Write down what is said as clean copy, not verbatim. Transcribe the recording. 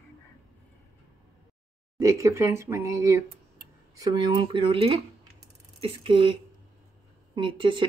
देखिए फ्रेंड्स, मैंने ये सभी ऊन पिरो लिए, इसके नीचे से।